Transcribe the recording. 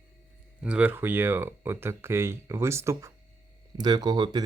Зверху є отакий виступ, до якого